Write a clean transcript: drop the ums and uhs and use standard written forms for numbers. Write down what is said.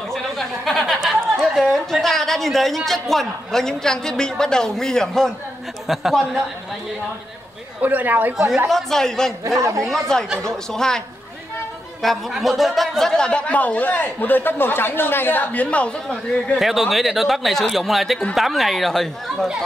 Tiếp đến chúng ta đã nhìn thấy những chiếc quần với những trang thiết bị bắt đầu nguy hiểm hơn. Quần ạ. Ôi, đội nào ấy quần miếng lót giày, vâng, đây là miếng lót giày của đội số 2. Và một đôi tất rất là đậm màu đấy, một đôi tất màu trắng nhưng nay đã biến màu rất là ghê. Theo tôi nghĩ thì đôi tất này sử dụng là chắc cũng 8 ngày rồi.